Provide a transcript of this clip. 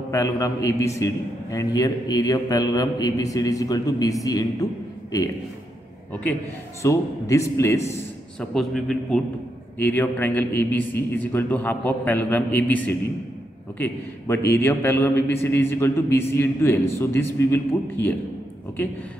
Parallelogram ABCD, and here area of parallelogram ABCD is equal to BC into AL. Okay, so this place, suppose we will put area of triangle ABC is equal to half of parallelogram ABCD. Okay, but area of parallelogram ABCD is equal to BC into L, so this we will put here. Okay.